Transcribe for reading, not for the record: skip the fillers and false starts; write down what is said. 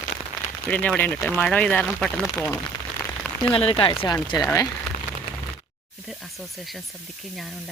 വീടിന്റെ അവിടെ ഉണ്ട് കേട്ടോ. മഴ പെയ്താരണം പെട്ടെന്ന് പോകണം. ഇനി നല്ലൊരു കാഴ്ച കാണിച്ചു തരാവേ. ഇത് അസോസിയേഷൻ സദ്യക്ക് ഞാൻ.